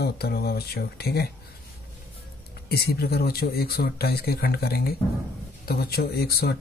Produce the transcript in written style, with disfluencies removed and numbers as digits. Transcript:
उत्तर होगा बच्चों। ठीक है, इसी प्रकार बच्चों 128 के खंड करेंगे तो बच्चों 128।